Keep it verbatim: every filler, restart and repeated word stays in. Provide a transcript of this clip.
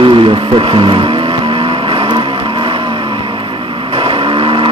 Really affecting me.